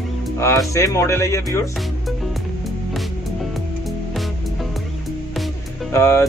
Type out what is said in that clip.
Same model है ये viewers.